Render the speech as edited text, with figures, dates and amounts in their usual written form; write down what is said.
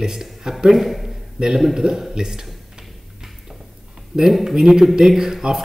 List. Append the element to the list. Then we need to take after.